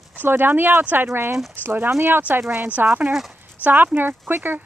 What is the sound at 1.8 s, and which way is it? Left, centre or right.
Speech, right.